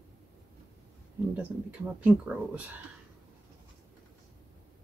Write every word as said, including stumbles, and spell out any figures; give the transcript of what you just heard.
And doesn't become a pink rose.